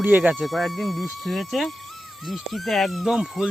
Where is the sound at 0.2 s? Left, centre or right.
Right.